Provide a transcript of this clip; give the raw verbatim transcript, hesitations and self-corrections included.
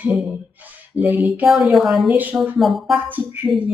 Les, les cas où il y aura un échauffement particulier.